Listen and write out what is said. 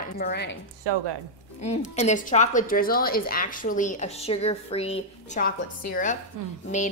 Meringue. So good. And this chocolate drizzle is actually a sugar-free chocolate syrup made